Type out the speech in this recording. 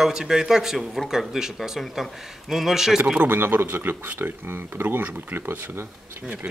У тебя и так все в руках дышит, особенно там, ну, 0,6. А ты попробуй наоборот заклепку вставить, по-другому же будет клепаться, да? Нет,